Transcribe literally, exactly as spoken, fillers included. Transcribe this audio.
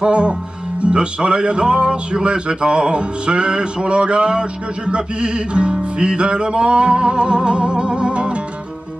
De soleil et d'or sur les étangs, c'est son langage que je copie fidèlement.